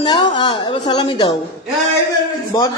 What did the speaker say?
নাও, এবার সালামি দাও।